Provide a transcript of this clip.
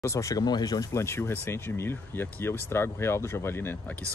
Pessoal, chegamos numa região de plantio recente de milho e aqui é o estrago real do javali, né? Aqui são